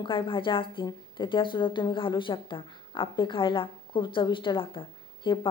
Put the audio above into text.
काही भाज्या असतील तर त्यासुद्धा तुम्ही घालू शकता. आप्पे खायला खूप चविष्ट लागतात. हे.